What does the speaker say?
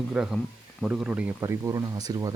அனுகிரகம், முருகருடைய பரிபூர்ண ஆசீர்வாதம்.